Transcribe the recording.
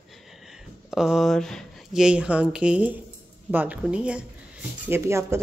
और ये यहाँ की बालकनी है, ये भी आपको।